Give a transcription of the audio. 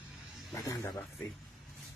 Baganda baffe.